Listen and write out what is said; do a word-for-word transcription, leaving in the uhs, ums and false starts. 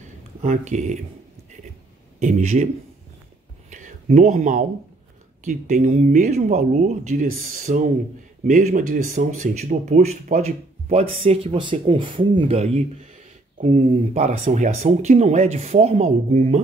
Aqui, M G, normal, que tem o mesmo valor, direção, mesma direção, sentido oposto. Pode, pode ser que você confunda aí com para ação-reação, que não é de forma alguma.